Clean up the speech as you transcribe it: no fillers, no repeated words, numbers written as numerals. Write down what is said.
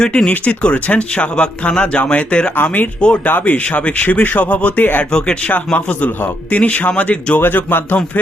বিষয়টি নিশ্চিত করেছেন শাহবাগ থানা জামায়াতের আমির ও ঢাবির সাবেক শিবির সভাপতি অ্যাডভোকেট শাহ মাহফুজুল হক। তিনি সামাজিক যোগাযোগ মাধ্যম।